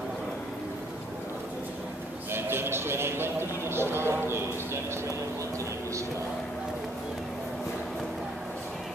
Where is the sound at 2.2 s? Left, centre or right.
Right.